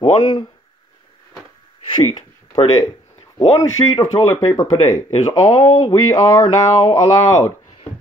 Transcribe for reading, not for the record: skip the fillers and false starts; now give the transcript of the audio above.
One sheet per day. One sheet of toilet paper per day is all we are now allowed.